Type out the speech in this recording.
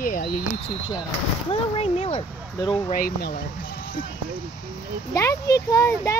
Yeah, your YouTube channel. Little Ray Miller. Little Ray Miller. That's because